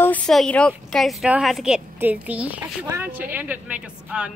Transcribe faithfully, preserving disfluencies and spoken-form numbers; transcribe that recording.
So you don't guys don't have to get dizzy. Actually, why don't you end it and make us uh,